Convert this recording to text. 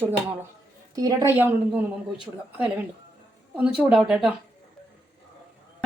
കൊടുക്കാന്നുള്ളൂ. തീരെ ഡ്രൈ ആവുന്നുണ്ടെന്ന് തോന്നുമ്പോൾ നമുക്ക് ഒഴിച്ചു കൊടുക്കാം. അതല്ലേ വേണ്ടു. ഒന്ന് ചൂടാവട്ടെ കേട്ടോ.